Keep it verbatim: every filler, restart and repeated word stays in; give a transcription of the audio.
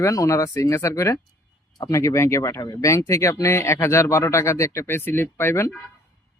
ওনারা সিগনেচার করে আপনাকে ব্যাংকে পাঠাবে। ব্যাংক থেকে আপনি এক হাজার বারো টাকা দিয়ে একটা পে স্লিপ পাইবেন।